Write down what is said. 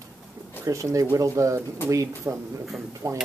Christian, they whittled the lead from 20.